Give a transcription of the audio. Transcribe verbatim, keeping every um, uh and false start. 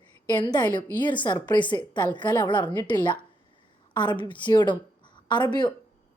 എന്തായാലും ഈ ഒരു സർപ്രൈസ് തൽക്കാലം അവൾ അറിഞ്ഞിട്ടില്ല. അറബിച്ചിയോടും അറബി.